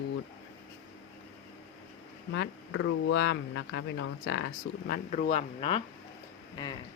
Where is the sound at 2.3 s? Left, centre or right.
Left.